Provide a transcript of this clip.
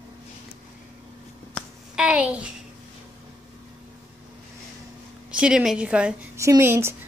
A. She didn't mean you. She means.